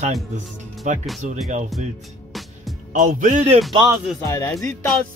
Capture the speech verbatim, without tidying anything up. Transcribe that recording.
Krank, das wackelt so, Digga, auf wild. Auf wilde Basis, Alter. Sieht das?